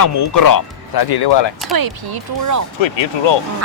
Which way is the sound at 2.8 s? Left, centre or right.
Left.